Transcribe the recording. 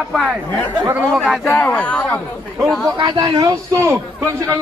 Rapaz, como é que eu não vou casar, ué? Eu não vou casar não, sou. Quando chegar.